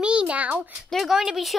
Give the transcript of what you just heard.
Me now. They're going to be